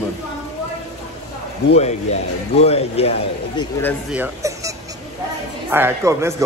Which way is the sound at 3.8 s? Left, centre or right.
Centre.